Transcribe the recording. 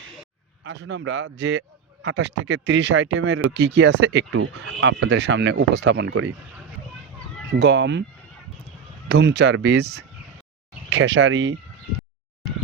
আসুন আমরা যে 28 থেকে 30 আইটেমের কি কি আছে একটু আপনাদের সামনে উপস্থাপন করি। গম, ধুমচার বীজ, খেসারি।